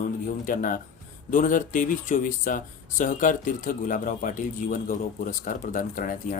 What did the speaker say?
नोंद घेऊन त्यांना 2023-24चा सहकार तीर्थ गुलाबराव पाटील जीवन गौरव पुरस्कार प्रदान करण्यात येणार.